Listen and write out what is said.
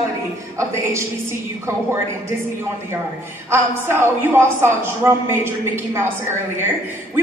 Of the HBCU cohort in Disney on the Yard. So you all saw drum major Mickey Mouse earlier. We